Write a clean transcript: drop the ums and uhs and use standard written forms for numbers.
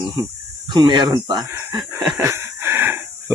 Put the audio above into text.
Kung meron pa.